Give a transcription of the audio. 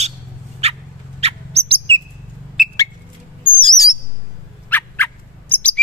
(no speech)